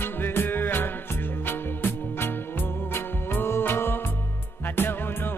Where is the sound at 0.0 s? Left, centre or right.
Left.